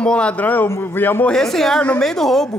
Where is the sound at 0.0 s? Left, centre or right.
Centre.